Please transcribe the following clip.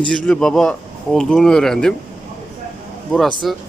Zincirli Baba olduğunu öğrendim. Burası.